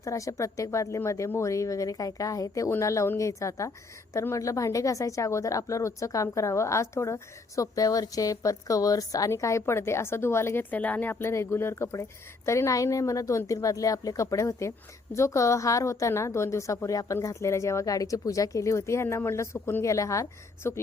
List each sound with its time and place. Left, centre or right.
0.0 s a woman's voice: left